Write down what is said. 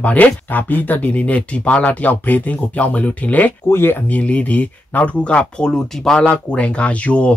ပါတယ်။ဒါပရိသတ်တွေအနေနဲ့ဒီဘာလာတယောက်ဘယ်သင်းကိုပြောင်းမယ်လို့ထင်လဲ။ကိုယ့်ရဲ့အမြင်လေးတွေနောက်တစ်ခုကပိုလိုဒီဘာလာကိုယ်တိုင်ကရော။